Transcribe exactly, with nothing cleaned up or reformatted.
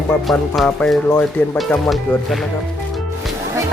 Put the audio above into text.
ปันปันพาไปลอยเทียนประจำวันเกิดกันนะครับ